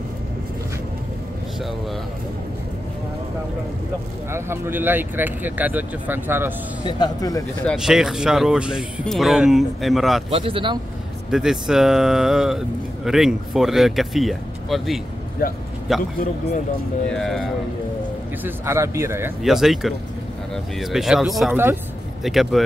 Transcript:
Inshallah. Alhamdulillah, ik krijg een cadeautje van Saros. Ja, tuurlijk. Sheikh Sharosh from Emiraat. Wat is de naam? Dit is ring voor de kafia. Voor die? Ja. Ja. Doek erop doen en dan Ja. Mooi. Dit is Arabieren, ja? Jazeker. Arabieren. Speciaal Heb je ook Saudi. thuis? Ik heb